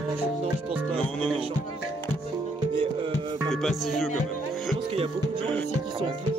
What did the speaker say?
Non, je pense pas. Non, non, non. Mais T'es pas si vieux quand même. Je pense qu'il y a beaucoup de gens ici qui sont plus